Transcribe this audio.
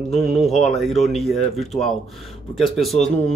Não rola ironia virtual, porque as pessoas não.